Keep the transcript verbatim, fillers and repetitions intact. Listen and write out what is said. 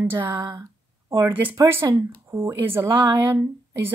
uh, or this person who is a lion, is